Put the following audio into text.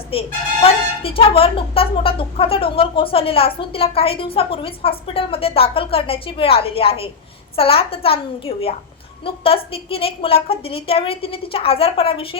असते. पण तिच्यावर नुकताच मोठा दुःखाचा डोंगर कोसळलेला असून तिला काही दिवसापूर्वीच हॉस्पिटलमध्ये दाखल करण्याची वेळ आलेली आहे. चला तर जाणून घेऊया. नुकतंच निक्कीने एक मुलाखत दिली, त्यावेळी तिने तिच्या आजारपणाविषयी.